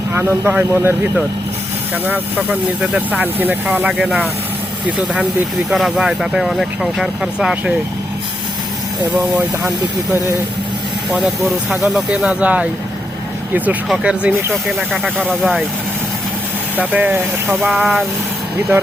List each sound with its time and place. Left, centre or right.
0.1 s speech: right
3.8 s speech: centre
5.7 s speech: centre
11.1 s speech: centre
12.1 s speech: centre
14.0 s speech: centre
14.5 s speech: centre
16.7 s speech: centre
17.5 s speech: centre